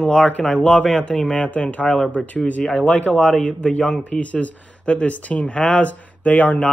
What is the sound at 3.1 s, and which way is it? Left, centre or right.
Speech, left.